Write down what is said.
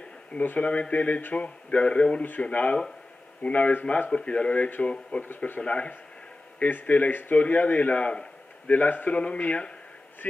No solamente el hecho de haber revolucionado una vez más, porque ya lo había hecho otros personajes, la historia de la astronomía, sino